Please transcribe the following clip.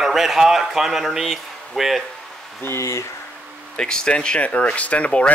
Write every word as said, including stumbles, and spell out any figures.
Red hot, climbed underneath with the extension or extendable.